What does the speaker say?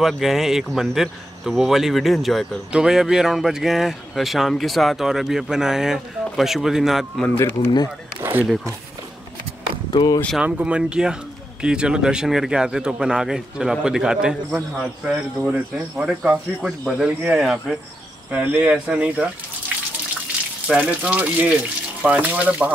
बाद गए हैं एक मंदिर, तो वो वाली वीडियो एंजॉय करो। तो भाई अभी अराउंड बज गए हैं शाम के साथ और अभी अपन आए हैं पशुपतिनाथ मंदिर घूमने। ये देखो, तो शाम को मन किया कि चलो दर्शन करके आते, तो अपन आ गए। चलो आपको दिखाते हैं। अपन हाथ पैर धो लेते हैं। और काफ़ी कुछ बदल गया है यहाँ पे, पहले ऐसा नहीं था। पहले तो ये पानी वाला बाहर।